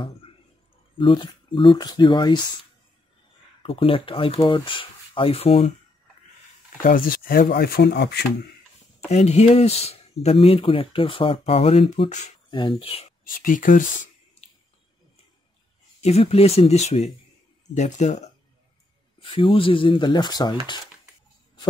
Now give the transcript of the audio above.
Bluetooth device to connect iPod, iPhone, because this have iPhone option. And here is the main connector for power input and speakers. If you place in this way that the fuse is in the left side.